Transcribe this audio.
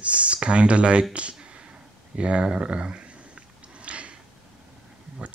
It's kind of like, yeah, what